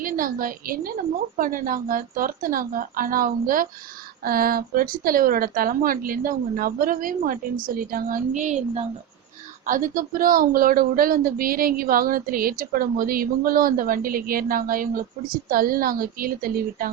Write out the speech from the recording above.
தள்ளினாங்க, என்னென்னமோ பண்ணினாங்க, துரத்துனாங்க. ஆனால் அவங்க புரட்சி தலைவரோட தலைமாட்டிலேருந்து அவங்க நகரவே மாட்டேன்னு சொல்லிட்டாங்க, அங்கேயே இருந்தாங்க. அதுக்கப்புறம் அவங்களோட உடல் அந்த பீரங்கி வாகனத்தில் ஏற்றப்படும் போது இவங்களும் அந்த வண்டியில் ஏறினாங்க. இவங்களை பிடிச்சி தள்ளினாங்க, கீழே தள்ளி விட்டாங்க.